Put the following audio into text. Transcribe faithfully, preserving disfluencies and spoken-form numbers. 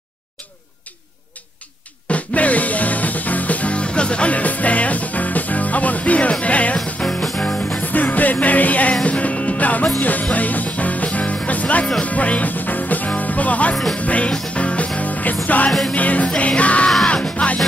Marianne doesn't understand. I wanna be her man. Stupid Marianne. Now I must complain that she lacks a brain, but my heart's in pain. It's driving me insane. Ah! I